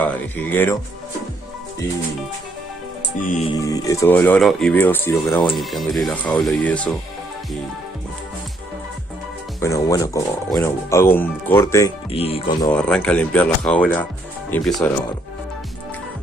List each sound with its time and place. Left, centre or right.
0.0 s speech: centre
3.3 s music: left
3.5 s speech: centre
9.6 s speech: centre
12.7 s speech: centre